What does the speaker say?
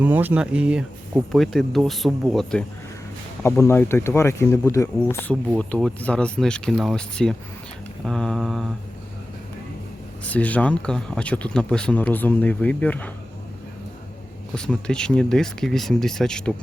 Можна і купити до суботи. Або навіть той товар, який не буде у суботу. От зараз знижки на ось ці свіжанка. А що тут написано? Розумний вибір. Косметичні диски 80 штук.